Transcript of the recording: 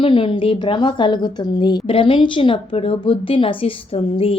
నుండి భ్రమ కలుగుతుంది. భ్రమించినప్పుడు బుద్ధి నశిస్తుంది.